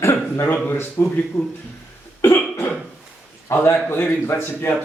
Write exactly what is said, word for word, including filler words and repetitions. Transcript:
Народну Республіку. Але коли він двадцять п'ятого